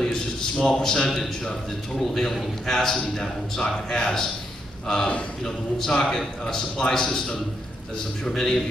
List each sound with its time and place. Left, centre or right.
0.0 s a sound: centre
2.0 s a man's voice: centre
5.4 s a man's voice: centre